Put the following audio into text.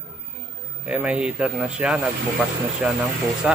Eh, may heater na siya, nagbukas na siya ng kusa.